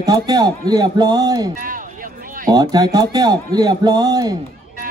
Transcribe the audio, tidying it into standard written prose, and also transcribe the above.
เขาแก้วเรียบร้อย พรชัยเขาแก้วเรียบร้อย